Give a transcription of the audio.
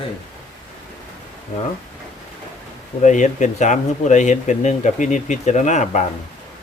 เนาะ ผู้ใดเห็นเป็นสามหรือผู้ใดเห็นเป็นหนึ่งกับพินิจพิจารณาบาน